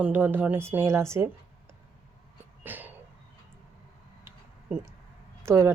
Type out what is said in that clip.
সুন্দর ধরনের স্মেল আসে। তো এবার।